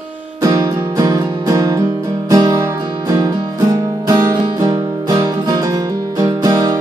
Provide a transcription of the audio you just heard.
(no speech)